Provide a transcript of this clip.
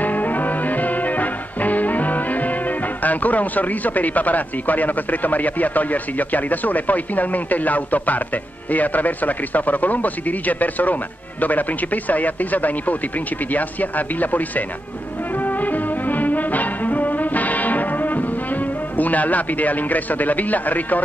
Ancora un sorriso per i paparazzi, i quali hanno costretto Maria Pia a togliersi gli occhiali da sole, poi finalmente l'auto parte e attraverso la Cristoforo Colombo si dirige verso Roma, dove la principessa è attesa dai nipoti principi di Assia a Villa Polissena. Una lapide all'ingresso della villa ricorda